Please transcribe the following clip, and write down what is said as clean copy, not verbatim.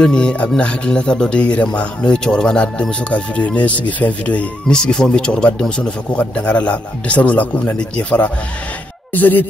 Ni a bɛna hakilinata dɔ di i yɛrɛ ma, n'o ye cɛkɔrɔba n'a denmuso ka video ye, n'o ye sigifɛn video ye. Ni sigifɛnw bɛ cɛkɔrɔba denmuso nɔfɛ k'u ka dangara la, dɛsɛr'u la, k'u bɛna ni diɲɛ fara. Épisode.